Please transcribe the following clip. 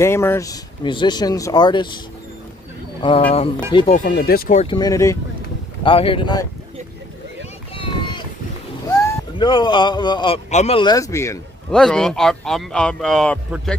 Gamers, musicians, artists, people from the Discord community out here tonight. No, I'm a lesbian. Lesbian. So I'm protecting.